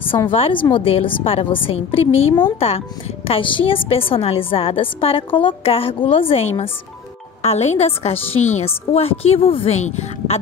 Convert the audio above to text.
São vários modelos para você imprimir e montar, caixinhas personalizadas para colocar guloseimas. Além das caixinhas, o arquivo vem a